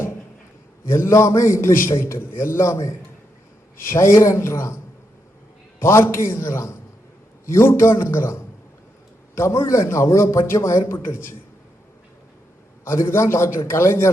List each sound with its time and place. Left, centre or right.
0.9 s a man's voice: left
5.8 s a man's voice: left
12.8 s a man's voice: left